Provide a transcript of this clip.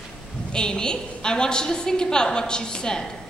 Amy, I want you to think about what you said.